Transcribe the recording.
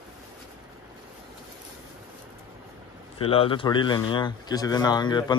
फिलहाल तो थोड़ी लेनी है, किसी दिन आएंगे।